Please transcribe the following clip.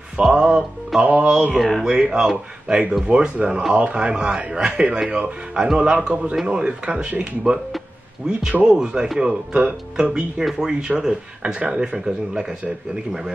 Fall all the way out. Like, divorce is at an all-time high, right? Like, yo, I know a lot of couples, you know, it's kind of shaky, but we chose, like, yo, to be here for each other. And it's kind of different because, you know, like I said, Nikki, my